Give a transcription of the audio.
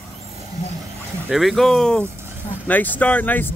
There we go. Nice start, nice.